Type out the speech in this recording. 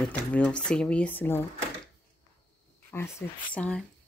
With a real serious look, I said, son,